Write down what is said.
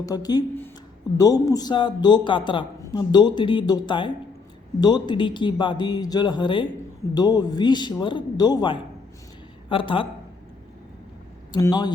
होतं की दो मुसा दो कातरा, दो तिडी दो ताय, दो तिडी की बादी जळ हरे, दो विषवर दो वाय. अर्थात न.